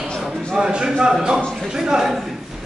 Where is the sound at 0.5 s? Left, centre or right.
Centre.